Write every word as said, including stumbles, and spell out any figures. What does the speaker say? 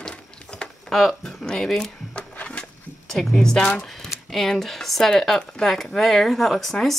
Up, maybe. Take these down and set it up back there. That looks nice.